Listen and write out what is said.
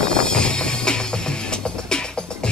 (no speech)